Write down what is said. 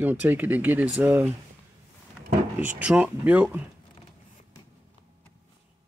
Gonna take it to get his trunk built.